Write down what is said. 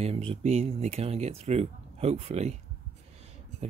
Worms have been and they can't get through. Hopefully.